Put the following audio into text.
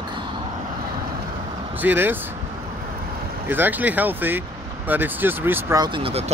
You see this? It's actually healthy, but it's just resprouting at the top.